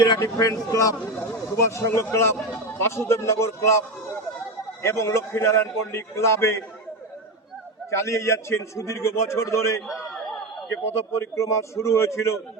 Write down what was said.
Friends club, Subhash Sangha club, Basudebnagar club এবং লক্ষ্মীনারায়ণ পল্লী ক্লাবে চালিয়ে যাচ্ছেন সুদীর্ঘ বছর ধরে। যে পথ পরিক্রমা শুরু হয়েছিল।